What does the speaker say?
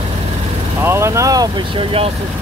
All in all, be sure y'all subscribe.